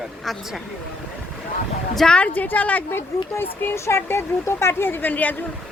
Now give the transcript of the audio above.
আচ্ছা, যার যেটা লাগবে দ্রুত স্ক্রিনশট দিয়ে দ্রুত পাঠিয়ে দিবেন। রিয়াজুল।